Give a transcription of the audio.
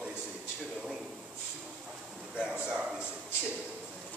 They say chitterlings. But down south they say chitlins.